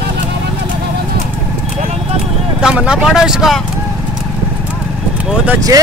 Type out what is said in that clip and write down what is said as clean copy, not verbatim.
दम ना पड़ो इसका। बहुत अच्छे।